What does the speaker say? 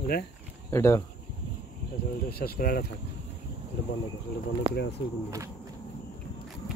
এটা শেষ করে এটা থাক, এটা বন্ধ কর, এটা বন্ধ করে আছে।